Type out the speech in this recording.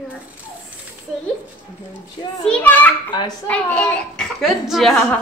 See? Good job. See that? I saw. Good job.